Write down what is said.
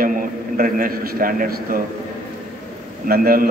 International స్టాండర్డ్స్తో నంద్యాలలో.